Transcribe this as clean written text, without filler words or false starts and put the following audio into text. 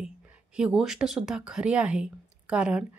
ही गोष्टसुद्धा खरी आहे, कारण.